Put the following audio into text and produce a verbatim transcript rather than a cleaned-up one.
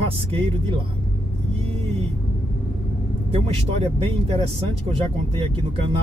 Churrasqueiro de lá. E tem uma história bem interessante que eu já contei aqui no canal.